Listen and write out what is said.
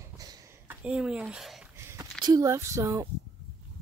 And we have two left, so.